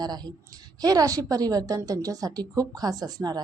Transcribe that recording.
आहे. हे राशी परिवर्तन त्यांच्यासाठी खूप खास असणार आहे.